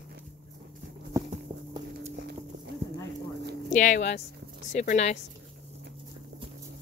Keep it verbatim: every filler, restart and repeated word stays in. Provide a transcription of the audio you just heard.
He was a nice horse. Yeah, he was. Super nice.